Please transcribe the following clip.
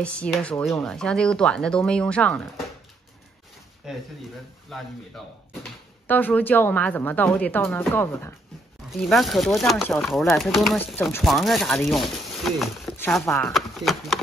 吸的时候用了，像这个短的都没用上呢。哎，这里边垃圾没倒。到时候教我妈怎么倒，我得到那告诉她。里边可多这样小头了，它都能整床上啥的用。对，沙发。